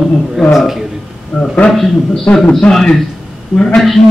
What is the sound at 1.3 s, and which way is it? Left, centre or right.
Speech, centre.